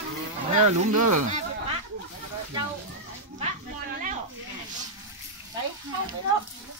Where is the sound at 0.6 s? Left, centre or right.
Right.